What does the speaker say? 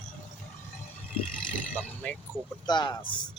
ตำเน็กคูโบต้า